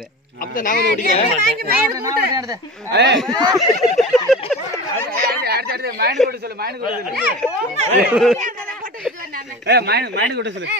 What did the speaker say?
அப்பதான் நான் கொஞ்சம் ஓட்டிக்கிறேன். அடுத்து மைனு கூட சொல்லு, மைனு கூட சொல்லு. ஏய், மைனு கூட சொல்லு.